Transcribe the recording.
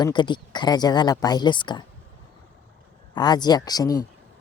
पण कधी खऱ्या जगाला पाहिलंस का? आज या क्षणी.